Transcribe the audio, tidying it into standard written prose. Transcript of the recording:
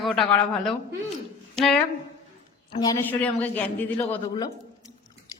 ওটা করা ভালো। হ্যাঁ, জ্ঞানেশ্বরী আমাকে জ্ঞান দিয়ে দিল কতগুলো।